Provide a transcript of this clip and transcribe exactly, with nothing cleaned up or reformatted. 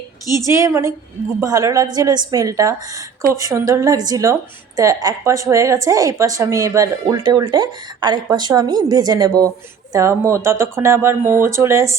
কী যে মানে ভালো লাগছিলো স্মেলটা, খুব সুন্দর লাগছিলো। তা এক পাশ হয়ে গেছে, এই পাশ আমি এবার উল্টে উল্টে আরেক পাশও আমি ভেজে নেব। তা মো ততক্ষণে আবার মৌ চলে এসছে।